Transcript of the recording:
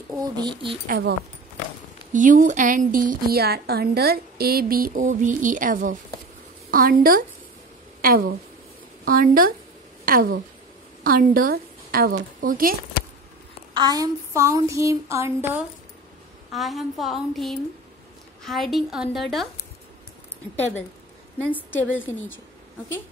O V E, above. U N D E R, under, A B O V E, above, under, above, under, above, under, above. Okay. I am found him under, I am found him hiding under the table, means table के नीचे. Okay.